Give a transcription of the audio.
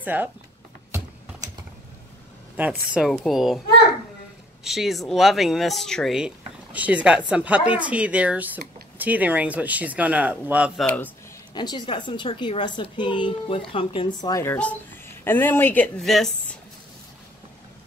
Up. That's so cool. She's loving this treat. She's got some puppy teething rings, which she's gonna love those. And she's got some turkey recipe with pumpkin sliders. And then we get this.